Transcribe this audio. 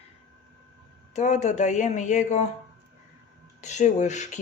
To dodajemy jego 3 łyżki.